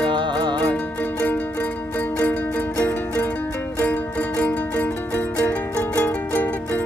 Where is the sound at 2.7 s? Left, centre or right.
Left.